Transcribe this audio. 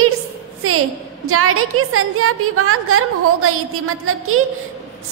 से जाड़े की संध्या भी वहां गर्म हो गई थी। मतलब कि।